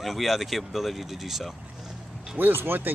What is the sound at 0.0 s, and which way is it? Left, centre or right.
Speech, centre.